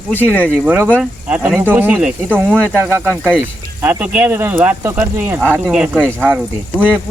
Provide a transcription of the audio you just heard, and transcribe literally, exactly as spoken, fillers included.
પૂછી લેજે, બરોબર? અને ઈ હા, તો હું પૂછી તો હું લઈશ. એ તો હું એ તાર કાકાને કહીશ. હા, તો કહેજો, તમે વાત તો કરજો યાર. શું હા, તો હું કહે છે? કહીશ. સારું, તે તું એ.